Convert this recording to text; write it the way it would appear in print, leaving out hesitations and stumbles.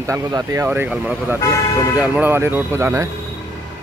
भीमताल को जाती है और एक अल्मोड़ा को जाती है। तो मुझे अल्मोड़ा वाले रोड को जाना है।